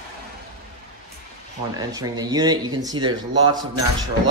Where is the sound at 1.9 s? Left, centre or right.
Centre.